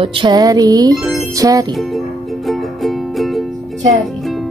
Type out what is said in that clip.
Cherry, cherry, cherry.